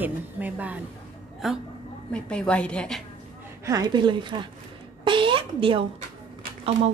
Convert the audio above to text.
เห็นแม่บ้าน เอ้า ไม่ไปไวแท้ หายไปเลยค่ะ แป๊บเดียว เอามา